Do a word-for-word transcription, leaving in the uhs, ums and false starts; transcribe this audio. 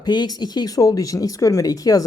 Px iki x olduğu için x gördüğüm yere iki yazarım.